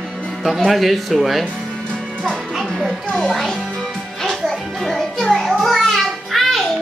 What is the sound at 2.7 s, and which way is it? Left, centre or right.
Music, centre.